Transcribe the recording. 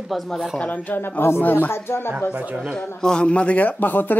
باز مادر کلان جان، باز لیاقت جان، باز سارا جان. ما دیگه به خاطر.